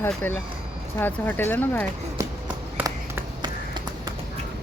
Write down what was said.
चहा प्यायला. चहाचं हॉटेल आहे ना बाहेर.